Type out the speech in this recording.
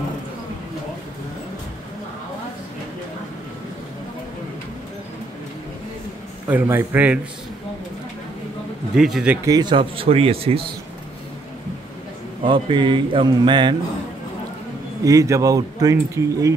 Well, my friends, this is a case of psoriasis of a young man, age about 28.